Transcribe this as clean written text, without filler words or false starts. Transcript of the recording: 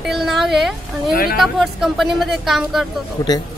पाटील नाव आहे आणि युरिका फोर्स कंपनीमध्ये काम करतो तो. कुठे?